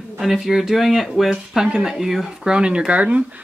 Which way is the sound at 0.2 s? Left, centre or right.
Centre.